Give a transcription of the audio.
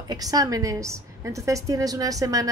Exámenes. Entonces tienes una semana.